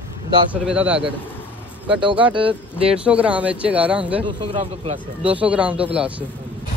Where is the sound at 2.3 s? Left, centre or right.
Centre.